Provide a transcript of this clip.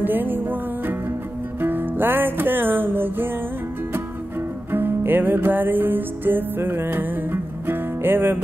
Anyone like them again. Everybody's different. Everybody.